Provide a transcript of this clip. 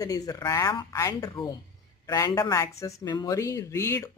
That is RAM and ROM, random access memory, read